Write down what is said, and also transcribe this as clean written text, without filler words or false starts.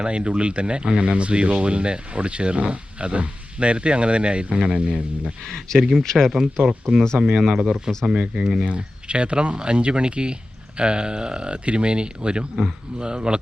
അതിന്റെ ഉള്ളിൽ തന്നെ അങ്ങനെ ശ്രീകോവിലിനോട് ചേർന്ന് അത് നേരത്തെ അങ്ങനെ തന്നെയായിരുന്നു. അങ്ങനെ തന്നെയായിരുന്നില്ലേ? ശരിക്കും ക്ഷേത്രം തുറക്കുന്ന സമയം, നട തുറക്കുന്ന സമയമൊക്കെ എങ്ങനെയാണ്? ക്ഷേത്രം 5 മണിക്ക് തിരുമേനി വരും, വിളക്ക്.